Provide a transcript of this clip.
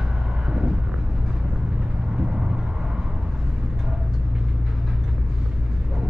(no speech)